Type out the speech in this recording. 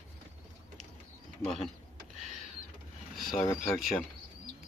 Bakın. Sarı perçem.